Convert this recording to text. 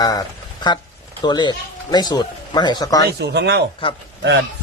คัดตัวเลขในสูตรมาให้สกอน ในสูตรของเรา ครับ เออ